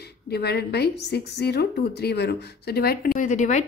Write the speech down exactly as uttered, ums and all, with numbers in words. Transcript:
divided by six zero two three வரும். So divide பண்ணி இதை டிவைட்.